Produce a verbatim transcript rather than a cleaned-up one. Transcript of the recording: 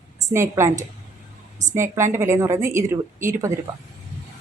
Snake plant snake plant വിലയെന്ന് പറയുന്നത് ഇരു ഇരുപത് രൂപ.